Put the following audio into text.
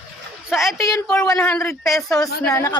So, ito yun for 100 pesos na naka.